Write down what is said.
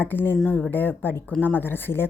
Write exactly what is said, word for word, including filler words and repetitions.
നാട്ടിൽ നിന്നും ഇവിടെ പഠിക്കുന്ന മദ്രസയിലെ.